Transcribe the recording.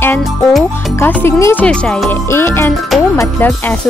ANO का signature चाहिए। ANO मतलब।